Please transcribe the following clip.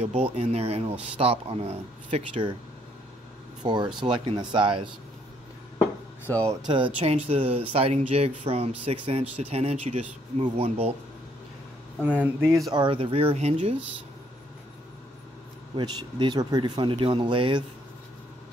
A bolt in there and it'll stop on a fixture for selecting the size. So to change the siding jig from 6 inch to 10 inch, you just move one bolt. And then these are the rear hinges, which these were pretty fun to do on the lathe.